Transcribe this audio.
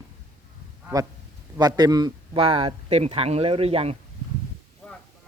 ว่าเต็มถังแล้วหรือยัง